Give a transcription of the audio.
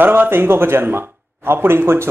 తర్వాత ఇంకొక జన్మ, అప్పుడు ఇంకొంచెం.